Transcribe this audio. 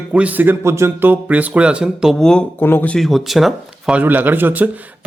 20 second পর্যন্ত press করে আছেন, তবুও কোনো কিছুই হচ্ছে না, ফাস্ট বুট লেখালেখি হচ্ছে।